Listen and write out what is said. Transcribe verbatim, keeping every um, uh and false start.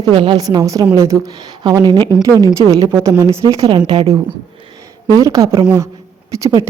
వెళ్ళాల్సిన అవసరం లేదు, అవనిని ఇంట్లో నుంచి వెళ్ళిపోతామని శ్రీకర్ అంటాడు. వేరు కాపురమా? పిచ్చి పట్టి.